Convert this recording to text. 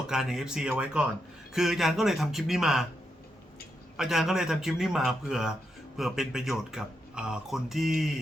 บการณ์อย่าง FC เอาไว้ก่อน คืออาจารย์ก็เลยทำคลิปนี้มา อาจารย์ก็เลยทำคลิปนี้มาเผื่อเป็นประโยชน์กับคนที่